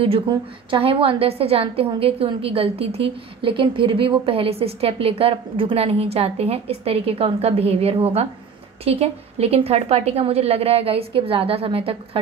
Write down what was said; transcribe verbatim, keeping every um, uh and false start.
झुकूं, चाहे वो अंदर से जानते होंगे कि उनकी गलती थी, लेकिन फिर भी वो पहले से स्टेप लेकर झुकना नहीं चाहते हैं। इस तरीके का उनका बिहेवियर होगा, ठीक है। लेकिन थर्ड पार्टी का मुझे लग रहा है गाइस कि ज़्यादा समय तक थर्ड।